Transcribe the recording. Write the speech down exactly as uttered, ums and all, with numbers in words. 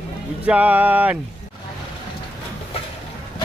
Hujan.